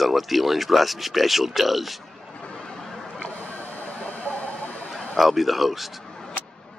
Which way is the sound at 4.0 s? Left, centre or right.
Left.